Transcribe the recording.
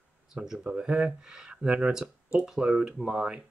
So I'm jump over here, and then I'm going to upload my